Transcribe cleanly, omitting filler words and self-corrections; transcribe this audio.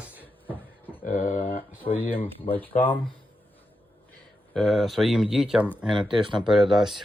Своїм батькам, своїм дітям генетично передасть.